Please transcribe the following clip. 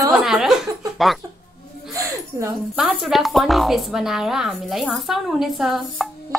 बनाएर ल पाँचवटा फनी फेस बनाएर हामीलाई हँसाउनु हुनेछ।